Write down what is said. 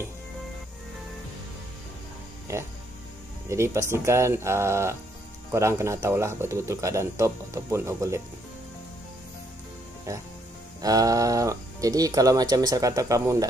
Ya. Jadi pastikan korang kena tahulah betul-betul keadaan top ataupun overlap. Ya. Jadi kalau macam misal kata kamu tidak